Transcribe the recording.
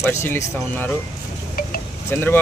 పరిశీలిస్తూ ఉన్నారు. చంద్రబాబు.